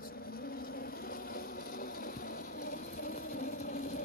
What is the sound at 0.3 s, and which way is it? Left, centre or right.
Vehicle, left.